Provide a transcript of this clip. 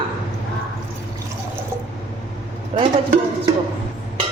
రేపు వచ్చి పోపించుకో.